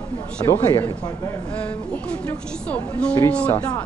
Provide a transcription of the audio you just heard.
А долго ехать? Около 3 часов. Но, 3 часа. Да.